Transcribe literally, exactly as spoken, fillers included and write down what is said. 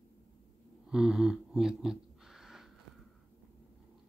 Угу, нет, нет.